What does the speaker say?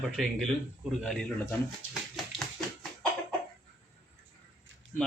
പക്ഷേ എങ്കിലും കുറുകാലിയിലുള്ളതാണ്.